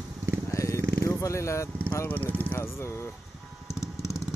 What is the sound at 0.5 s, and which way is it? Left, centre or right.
Vehicle, left.